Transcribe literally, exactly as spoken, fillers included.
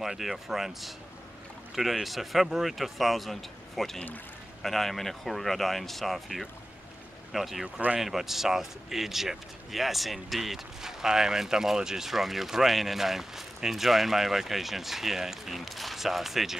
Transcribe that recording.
My dear friends, today is February two thousand fourteen and I am in Hurghada in South U not Ukraine, but South Egypt. Yes, indeed, I am entomologist from Ukraine and I'm enjoying my vacations here in South Egypt.